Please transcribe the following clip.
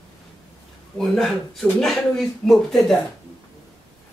ونحن, so نحن is مبتدأ.